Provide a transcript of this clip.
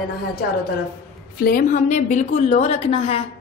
लेना है चारों तरफ। फ्लेम हमने बिल्कुल लो रखना है।